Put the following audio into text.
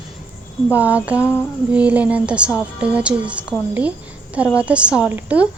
బాగా వీలైనంత సాఫ్ట్గా చేసుకోండి. తర్వాత సాల్ట్.